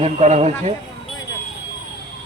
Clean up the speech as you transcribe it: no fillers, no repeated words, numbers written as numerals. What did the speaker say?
করা হয়েছে।